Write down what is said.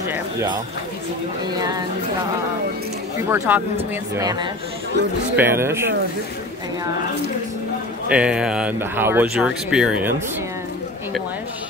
Yeah. And people were talking to me in Spanish. Spanish. And how was your experience? In English.